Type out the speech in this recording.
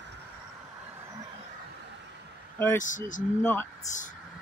This is nuts.